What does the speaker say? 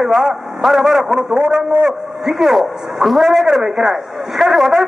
はまだまだこの動乱の時期をくぐらなければいけない。しかし私